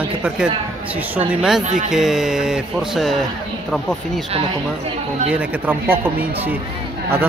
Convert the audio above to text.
Anche perché ci sono i mezzi che forse tra un po' finiscono, come conviene che tra un po' cominci ad